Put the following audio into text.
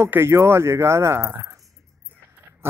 Que yo al llegar a